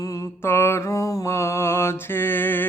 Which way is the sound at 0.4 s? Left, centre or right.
Left.